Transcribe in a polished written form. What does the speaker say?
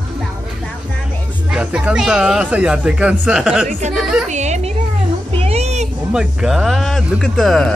Ya te cansaste, ya te cansaste. Está brincando en un pie, mira, en un pie. Oh my God, look at that.